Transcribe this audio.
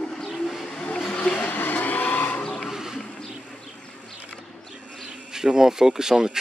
She doesn't want to focus on the